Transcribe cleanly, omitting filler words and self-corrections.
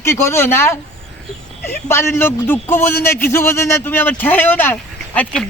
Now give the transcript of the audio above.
কি করো না, বাড়ির লোক দুঃখ বোঝে না, কিছু বোঝে না, তুমি আমার ঠেয়ও না আজকে।